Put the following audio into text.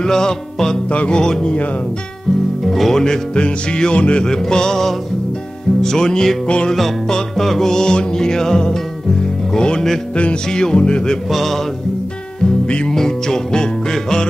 La Patagonia, con extensiones de paz, soñé con la Patagonia, con extensiones de paz, vi muchos bosques.